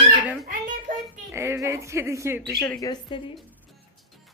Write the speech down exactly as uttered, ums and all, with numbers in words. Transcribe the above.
Günüm. Anne pati. Evet, kedi girdi. Şöyle göstereyim.